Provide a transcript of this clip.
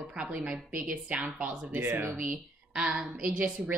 Probably my biggest downfalls of this movie. It just really